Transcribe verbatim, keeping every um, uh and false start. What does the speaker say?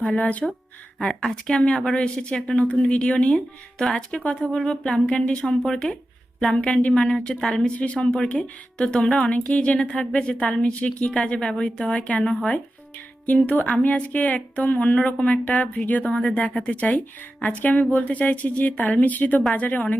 ভালো আছো। আর আজকে আমি আবারও এসেছি একটা নতুন ভিডিও নিয়ে। তো আজকে কথা বলবো প্লাম ক্যান্ডি সম্পর্কে। প্লাম ক্যান্ডি মানে হচ্ছে তালমিছরি সম্পর্কে। তো তোমরা অনেকেই জেনে থাকবে যে তালমিছরি কী কাজে ব্যবহৃত হয়, কেন হয়। কিন্তু আমি আজকে একদম অন্যরকম একটা ভিডিও তোমাদের দেখাতে চাই। আজকে আমি বলতে চাইছি যে তালমিছরি তো বাজারে অনেক।